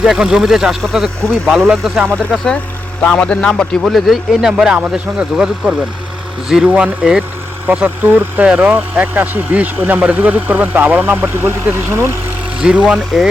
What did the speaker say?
যে এখন জমিতে চাষ করতেছে, খুবই ভালো লাগতেছে আমাদের কাছে। তো আমাদের নাম্বারটি বলে যাই, এই নাম্বারে আমাদের সঙ্গে যোগাযোগ করবেন 01875138120, ওই নাম্বারে যোগাযোগ করবেন। তো আবারও নাম্বারটি বলতেছি শুনুন, 018।